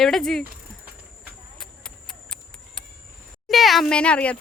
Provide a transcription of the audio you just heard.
എവിടെ ജി? എന്റെ അമ്മേനെ അറിയാത്ത.